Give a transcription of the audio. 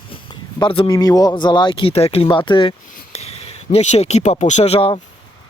Bardzo mi miło za lajki, te klimaty. Niech się ekipa poszerza.